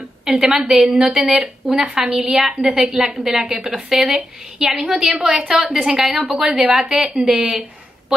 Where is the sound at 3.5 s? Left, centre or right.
Right.